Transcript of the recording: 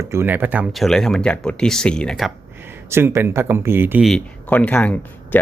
อยู่ในพระธรรมเฉลยธรรมบัญญัติบทที่ 4 นะครับ ซึ่งเป็นพระคัมภีร์ที่ค่อนข้างจะ